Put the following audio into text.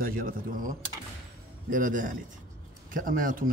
داگێڕێتە دواوە لێرە دایانیت کە ئەمەیان.